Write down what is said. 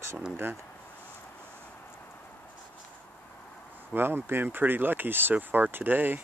When I'm done. Well, I'm being pretty lucky so far today.